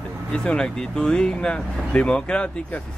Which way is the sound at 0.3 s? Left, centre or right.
Centre.